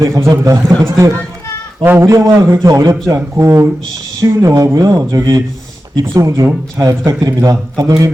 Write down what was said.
네, 감사합니다. 어쨌든 우리 영화 그렇게 어렵지 않고 쉬운 영화고요. 저기 입소문 좀 잘 부탁드립니다. 감독님.